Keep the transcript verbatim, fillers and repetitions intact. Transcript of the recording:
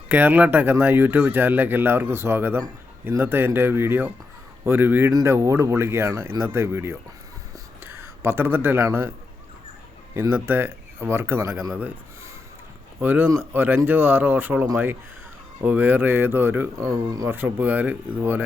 Kerala tech എന്ന YouTube ചാനലിലേക്ക് എല്ലാവർക്കും സ്വാഗതം. ഇന്നത്തെ എന്റെ വീഡിയോ ഒരു വീടിന്റെ ഓട് പൊളിക്കുകയാണ്. ഇന്നത്തെ വീഡിയോ പത്തനംതിട്ടയിലാണ് ഇന്നത്തെ വർക്ക് നടക്കുന്നത്. ഒരു ഒരഞ്ചോ ആറോ വർഷോളമായി വേറെ ഏതോ ഒരു വർക്ക്ഷോപ്പുകാർ ഇതുപോലെ.